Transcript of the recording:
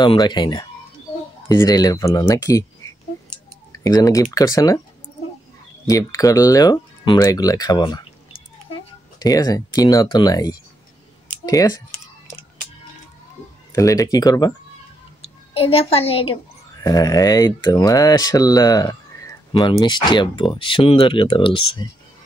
আমরা খাই না ইসরায়েলের পণ্য নাকি? একজনে গিফট করছে না, গিফট করলেও আমরা এগুলা খাবো না, ঠিক আছে? কিনা তো নাই, ঠিক আছে? তাহলে এটা কি করবা? এটা ফালিয়ে দেবো। হ্যাঁ, এই তো মাশাআল্লাহ, আমার মিষ্টি আব্বু সুন্দর কথা বলছে।